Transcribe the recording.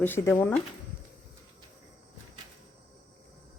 বেশি দেবো না।